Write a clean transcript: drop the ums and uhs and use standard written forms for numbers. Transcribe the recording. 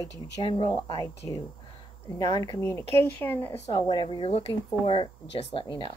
I do general, I do non-communication, so whatever you're looking for, just let me know.